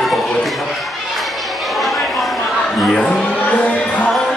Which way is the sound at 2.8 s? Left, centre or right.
Centre.